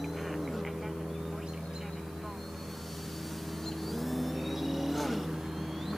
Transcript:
Pack 11.7 volts.